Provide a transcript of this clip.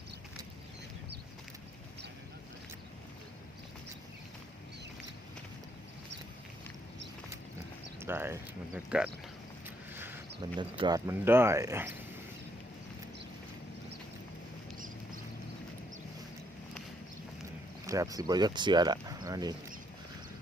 ได้บรรยากาศ บรรยากาศมันได้ แทบสิบ่อยากเชื่อละอันนี้